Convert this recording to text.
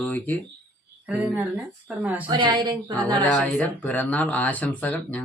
ഹൃദയം നിറഞ്ഞ പിറന്നാൾ. 1000 പിറന്നാൾ ആശംസകൾ.